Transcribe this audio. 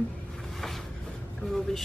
I will be